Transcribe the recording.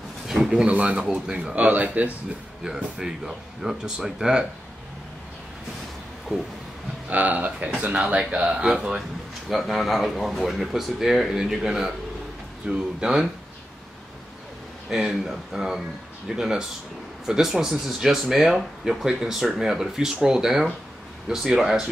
You want to line the whole thing up. Oh, like this? Yeah, there you go. Yep, just like that. Cool. Okay, so not like Envoy? No, no, not Envoy. And it puts it there, and then you're going to do done. And you're going to, for this one, since it's just mail, you'll click insert mail. But if you scroll down, you'll see it'll ask you.